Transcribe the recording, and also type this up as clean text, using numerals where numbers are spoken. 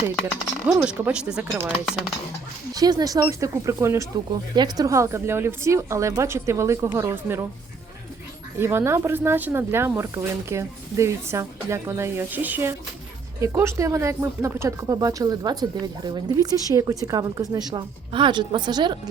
Шейкер. Горлишко, бачите, закривається. Ще знайшла ось таку прикольну штуку, як стругалка для олівців, але, бачите, великого розміру. І вона призначена для морквинки. Дивіться, як вона її очищує. І коштує вона, як ми на початку побачили, 29 гривень. Дивіться, ще яку цікавинку знайшла. Гаджет-масажер.